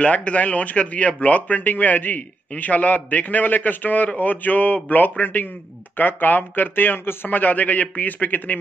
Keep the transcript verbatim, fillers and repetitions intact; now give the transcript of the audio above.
Black design launch कर दिया है, ब्लॉक प्रिंटिंग में है जी। इंशाल्लाह देखने वाले कस्टमर और जो ब्लॉक प्रिंटिंग का काम करते हैं उनको समझ आ जाएगा ये पीस पे कितनी।